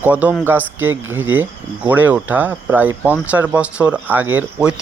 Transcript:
কদম গাছকে ঘিরে গড়ে ওঠা প্রায় 50 বছর আগের।